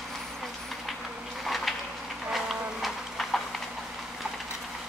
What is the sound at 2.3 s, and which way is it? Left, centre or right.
Clip-clop, centre.